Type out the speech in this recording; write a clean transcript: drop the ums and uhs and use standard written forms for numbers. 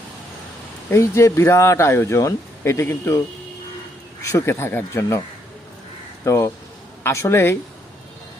এই যে বিরাট আয়োজন, এটি কিন্তু সুখে থাকার জন্য। তো আসলেই।